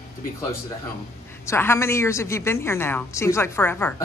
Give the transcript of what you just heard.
to be closer to home. So how many years have you been here now? Seems like forever.